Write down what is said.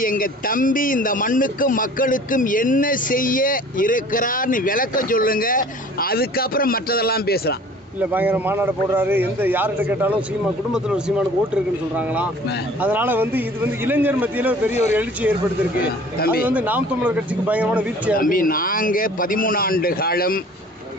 எங்க தம்பி இந்த மண்ணுக்கும் மக்களுக்கும் என்ன செய்ய இருக்கிறார்னு விளக்க சொல்லுங்க, அதுக்கப்புறம் மற்றதெல்லாம் பேசலாம். இல்லை, பயங்கர மாநாடு போடுறாரு. எந்த யார்கிட்ட கேட்டாலும் சீமா குடும்பத்தில் ஒரு சீமானுக்கு ஓட்டு இருக்குன்னு சொல்றாங்களாம். அதனால வந்து இது வந்து இளைஞர் மத்தியில் பெரிய ஒரு எழுச்சி ஏற்படுத்திருக்கு. அது வந்து நாம் தமிழர் கட்சிக்கு பயங்கரமான வீழ்ச்சியா. தம்பி, நாங்க 13 ஆண்டு காலம்